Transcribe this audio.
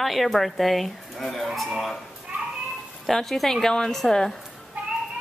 Not your birthday. I know it's not. Don't you think going to